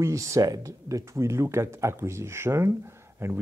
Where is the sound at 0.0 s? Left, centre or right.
Right.